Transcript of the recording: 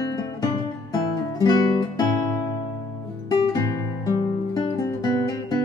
(no speech)